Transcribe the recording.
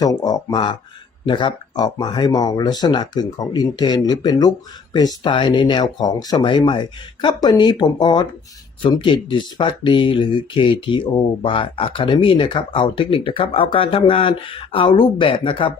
ทรงออกมานะครับ ออกมาให้มองลักษณะกึ่งของอินเทนหรือเป็นลุคเป็นสไตล์ในแนวของสมัยใหม่ ครับวันนี้ผมออสสมจิตดิษภักดีหรือ KTO by Academy นะครับ เอาเทคนิคนะครับ เอาการทำงานเอารูปแบบนะครับ